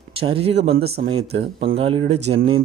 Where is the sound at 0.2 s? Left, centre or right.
Right.